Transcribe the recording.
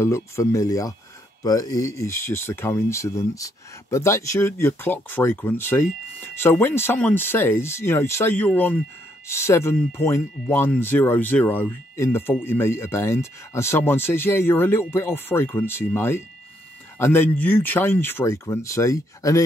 Look familiar, but it is just a coincidence. But that's your clock frequency. So when someone says, you know, say you're on 7.100 in the 40 meter band, and someone says, yeah, you're a little bit off frequency, mate, and then you change frequency, and